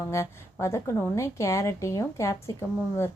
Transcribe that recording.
வதக்கணுன்னு கேரட்டையும் கேப்சிகமும்.